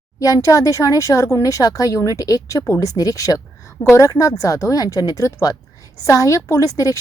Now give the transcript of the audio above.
यांच्या आदेशाने शहर गुन्हे शाखा युनिट 1चे पोलीस निरीक्षक गोरखनाथ जाधव यांच्या नेतृत्वात सहाय्यक पोलीस निरीक्षक.